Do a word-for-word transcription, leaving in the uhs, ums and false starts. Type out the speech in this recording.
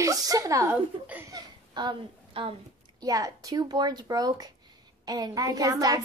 Shut up. Um, um, yeah, two boards broke, and, because And now my